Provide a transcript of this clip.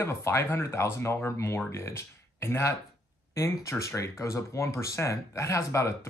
Have a $500,000 mortgage and that interest rate goes up 1%, that has about a